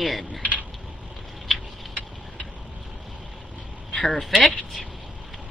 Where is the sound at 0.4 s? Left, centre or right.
Right.